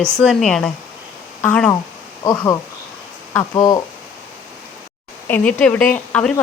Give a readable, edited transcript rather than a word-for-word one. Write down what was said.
Dress തന്നെയാണ്. ആണോ? ഓഹോ. അപ്പോൾ എന്നിട്ട് എവിടെ അവർ?